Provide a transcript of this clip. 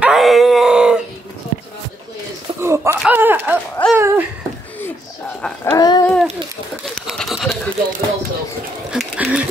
We talked about the players. The goal, but also.